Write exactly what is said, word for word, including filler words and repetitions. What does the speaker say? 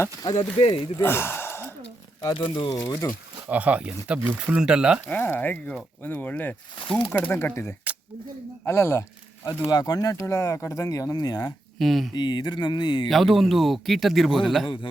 ಅದು ಅದು ಬೇರೆ, ಇದು ಬೇರೆ. ಅದೊಂದು ಇದು. ಆಹಾ, ಎಂತ ಬ್ಯೂಟಿಫುಲ್ ಉಂಟಲ್ಲ. ಹಾ, ಹೇಗೆ ಒಂದು ಒಳ್ಳೆ ಹೂ ಕಟ್ದಂಗೆ ಕಟ್ಟಿದೆ. ಅಲ್ಲಲ್ಲ, ಅದು ಆ ಕೊಂಡಾಟುಳ ಕಟ್ದಂಗೆ ನಮ್ನಿಯ. ಹ್ಮ್ ಈ ಇದ್ರ ನಮ್ನಿ. ಯಾವುದೋ ಒಂದು ಕೀಟದ್ದಿರ್ಬೋದಲ್ಲ. ಹೌದು.